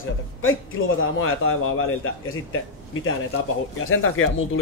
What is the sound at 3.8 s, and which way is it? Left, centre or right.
Speech, left.